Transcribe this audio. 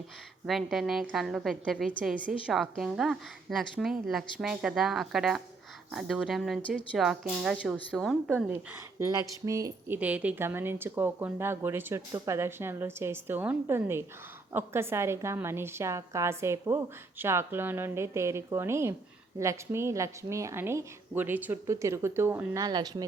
వెంటనే కళ్ళు పెద్దవి చేసి షాకింగ్గా లక్ష్మి లక్ష్మే కదా అక్కడ దూరం నుంచి షాకింగ్గా చూస్తూ ఉంటుంది. లక్ష్మి ఇదేది గమనించుకోకుండా గుడి చుట్టూ ప్రదక్షిణలు చేస్తూ ఉంటుంది. ఒక్కసారిగా మనీషా కాసేపు షాక్లో నుండి తేరుకొని లక్ష్మి లక్ష్మి అని గుడి చుట్టూ తిరుగుతూ ఉన్న లక్ష్మి.